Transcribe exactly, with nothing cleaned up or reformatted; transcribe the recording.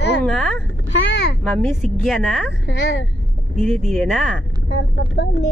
हाँ। हाँ। मम्मी सीख गया ना? हाँ। धीरे धीरे ना। हाँ, पापा।